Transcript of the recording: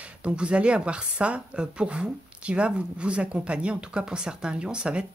Donc vous allez avoir ça pour vous qui va vous accompagner. En tout cas pour certains lions, ça va être